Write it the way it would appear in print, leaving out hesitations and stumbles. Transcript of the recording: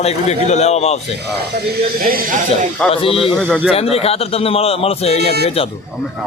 1 રૂપિયા કિલો લેવામાં આવશે. અચ્છા, પછી સેન્દ્રિય ખાતર તમને મળશે અહીંયાથી વેચાતું? અમે.